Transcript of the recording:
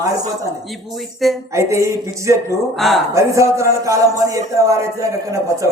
మారిపోతాను. ఈ పువ్వు ఇస్తే అయితే ఈ పిచ్చి చెట్లు 10 సంవత్సరాల కాలం అని ఎక్కడ వారేసినా అక్కడ పచ్చ.